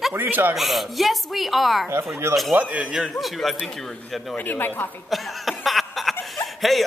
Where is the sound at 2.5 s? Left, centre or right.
Right.